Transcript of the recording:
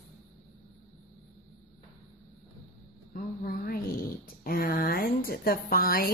All right, and the